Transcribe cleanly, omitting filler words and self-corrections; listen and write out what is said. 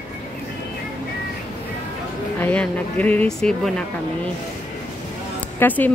Ayan, nagre-resibo na kami. Kasi